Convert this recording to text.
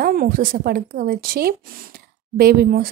மோசஸை படுக்க வச்சு baby Moses.